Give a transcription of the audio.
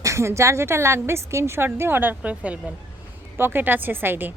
যার যেটা লাগবে স্ক্রিনশট দিয়ে অর্ডার করে ফেলবেন। পকেট আছে সাইডে।